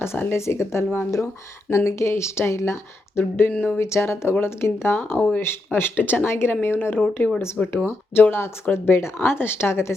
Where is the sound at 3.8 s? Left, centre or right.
Left.